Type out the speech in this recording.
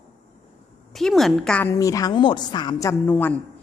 ที่เหมือนกันมีทั้งหมด 3 จำนวน